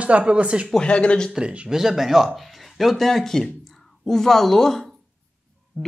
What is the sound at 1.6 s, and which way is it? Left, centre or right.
Speech, centre.